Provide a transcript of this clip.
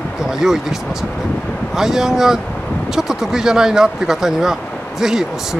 ットが用意できてますので、アイアンがちょっと得意じゃないなっていう方にはぜひお勧め。